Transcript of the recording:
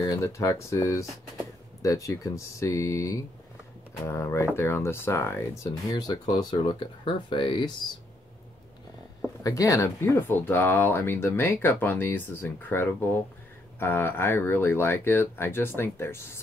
And the tuxes that you can see right there on the sides. And here's a closer look at her face. Again, a beautiful doll. I mean, the makeup on these is incredible. I really like it. I just think they're